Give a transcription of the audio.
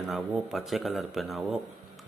பேனாவோ பச்சை கலர் பேனாவோ.